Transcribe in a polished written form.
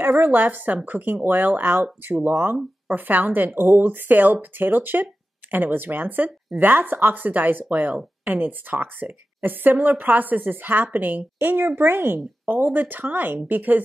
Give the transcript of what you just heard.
Ever left some cooking oil out too long or found an old stale potato chip and it was rancid? That's oxidized oil and it's toxic. A similar process is happening in your brain all the time because